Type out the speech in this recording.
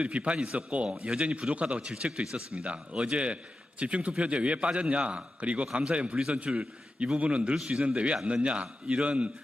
비판이 있었고 여전히 부족하다고 질책도 있었습니다. 어제 집중투표제 왜 빠졌냐, 그리고 감사위원 분리선출 이 부분은 넣을 수 있는데 왜 안 넣냐, 이런